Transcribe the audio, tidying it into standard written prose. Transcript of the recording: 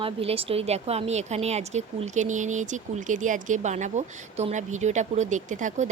Village story দেখো, আমি এখানে আজকে কুলকে নিয়ে নিয়েছি, কুলকে দিয়ে আজকে বানাবো। তোমরা ভিডিওটা পুরো দেখতে থাকো।